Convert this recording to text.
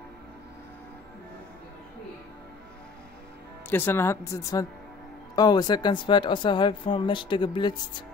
Gestern hatten sie zwei. Oh, es hat ganz weit außerhalb von Mächte geblitzt.